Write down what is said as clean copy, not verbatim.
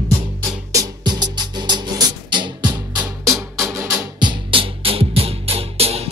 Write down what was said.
(no speech)